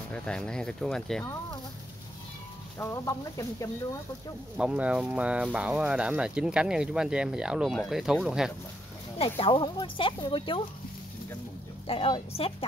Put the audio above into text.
Cái tàn này cô chú anh chị em. Trời ơi, bông nó chùm chùm luôn á cô chú. Bông mà bảo đảm là chín cánh nha cô chú anh chị em, giảo luôn một cái thú luôn ha. Cái này chậu không có xếp nha cô chú. Trời ơi, xếp chậu.